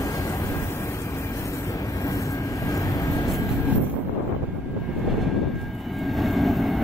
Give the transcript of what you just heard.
(no speech)